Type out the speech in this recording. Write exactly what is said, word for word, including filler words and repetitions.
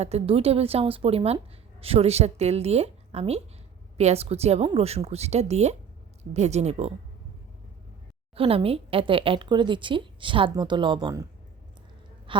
তাতে দুই টেবিল চামচ পরিমাণ সরিষার তেল দিয়ে আমি পেঁয়াজ কুচি এবং রসুন কুচিটা দিয়ে ভেজে নেব। এখন আমি এতে অ্যাড করে দিচ্ছি স্বাদ মতো লবণ।